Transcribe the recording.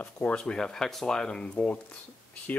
Of course, we have Hexolite on both